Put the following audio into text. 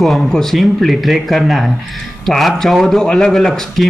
हमको simply track करना है। तो आप चाहो तो अलग अलग स्कीम।